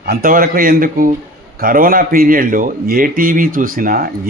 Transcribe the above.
అంతవరకు ఎందుకు, కరోనా పీరియడ్లో ఏ టీవీ చూసినా,